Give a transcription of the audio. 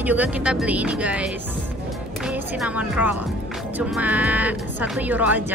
Juga kita beli ini guys. Ini cinnamon roll. Cuma 1 euro aja.